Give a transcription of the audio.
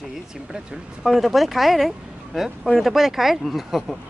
Sí, siempre estoy listo. Hoy no te puedes caer, ¿eh? ¿Eh? Hoy no te puedes caer. No.